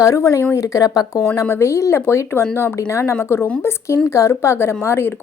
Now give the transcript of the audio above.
கருவளையம் இருக்கிற பக்கம் நம்ம வெயிலில் போயிட்டு வந்தோம் அப்படின்னா நமக்கு ரொம்ப ஸ்கின் கருப்பாகிற மாதிரி இருக்கும்.